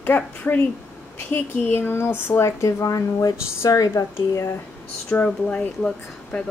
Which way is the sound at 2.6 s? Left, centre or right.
Left.